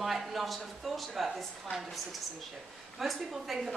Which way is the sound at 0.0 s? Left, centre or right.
Centre.